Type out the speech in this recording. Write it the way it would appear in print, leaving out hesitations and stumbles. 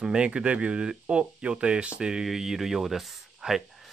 メイクデビューを予定しているようです。はい。